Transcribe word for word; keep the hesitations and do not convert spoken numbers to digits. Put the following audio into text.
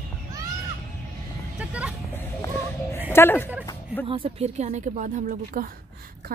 चलो। वहाँ से फिर के आने के बाद हम लोगों का।